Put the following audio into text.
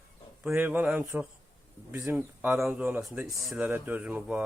Bu heyvan ən çox bizim Aran zonasında istilərə dözümü var.